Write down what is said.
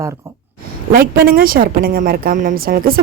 இருக்கும். லைக் பண்ணுங்கள், ஷேர் பண்ணுங்கள், மறக்காமல் நம்ம சேனலுக்கு.